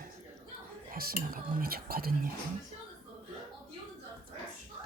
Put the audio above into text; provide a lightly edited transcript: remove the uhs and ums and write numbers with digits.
다시마가 몸에 좋거든요.